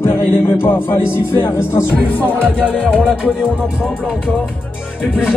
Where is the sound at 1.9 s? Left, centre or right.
Left.